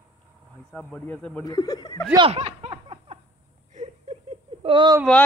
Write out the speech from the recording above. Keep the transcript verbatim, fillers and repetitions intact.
भाई साहब बढ़िया से बढ़िया। जा ओ भाई।